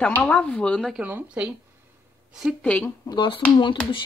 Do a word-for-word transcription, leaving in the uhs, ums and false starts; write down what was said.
Tá uma lavanda que eu não sei se tem. Gosto muito do cheiro.